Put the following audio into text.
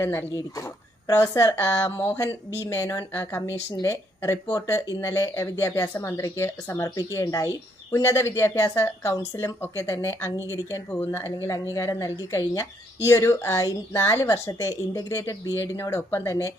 നൽകിയിരിക്കുന്നു. Professor Mohan B Menon കമ്മീഷന്റെ report ഇന്നലെ വിദ്യാഭ്യാസ മന്ത്രിക്ക് സമർപ്പിക്കുകയുണ്ടായി. ഉന്നത വിദ്യാഭ്യാസ കൗൺസിലും ഒക്കെ തന്നെ അംഗീകരിക്കാൻ പോകുന്ന അല്ലെങ്കിൽ അംഗീകാരം നൽകിക്കഴിഞ്ഞ ഈ ഒരു 4 വർഷത്തെ ഇന്റഗ്രേറ്റഡ് ബി.എഡിനോടൊപ്പം തന്നെ.